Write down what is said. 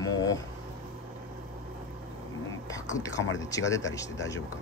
もうパクって噛まれて血が出たりして大丈夫か。